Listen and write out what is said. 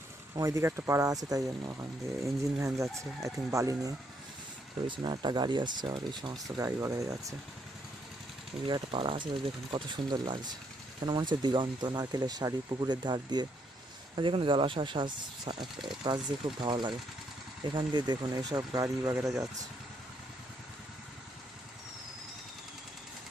ওইদিকে একটা পাড়া আছে, তাই জন্য ওখান দিয়ে ইঞ্জিন ভ্যান যাচ্ছে, I think বালি নিয়ে। তো পিছনে একটা গাড়ি আসছে, আর এই সমস্ত গাড়ি বাগেরা যাচ্ছে। এদিকে একটা পাড়া আছে, দেখুন কত সুন্দর লাগছে। কেন মনে হচ্ছে দিগন্ত, নারকেলের শাড়ি, পুকুরের ধার দিয়ে, আর যে কোনো জলাশয় পাশ দিয়ে খুব ভালো লাগে। এখান দিয়ে দেখুন এইসব গাড়ি বাগেরা যাচ্ছে।